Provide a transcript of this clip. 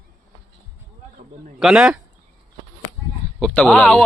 કને ગુપ્તા બોલાવે.